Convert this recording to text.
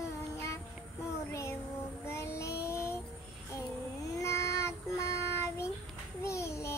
ഞാൻ മുറിവുകളെ എന്നാത്മാവിൻ വില.